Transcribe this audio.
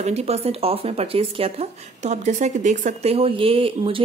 70% of में purchase किया था। तो आप जैसा कि देख सकते हो ये मुझे